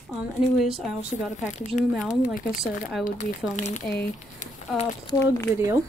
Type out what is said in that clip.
Anyways, I also got a package in the mail. Like I said, I would be filming a plug video.